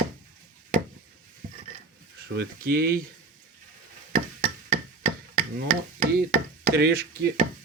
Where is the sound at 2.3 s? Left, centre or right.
Right.